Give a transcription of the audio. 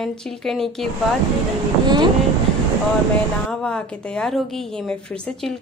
And chill करने के बाद ये रही मेरी डिनर और मैं नहा वहा के तैयार हो गई। ये मैं फिर से चिल।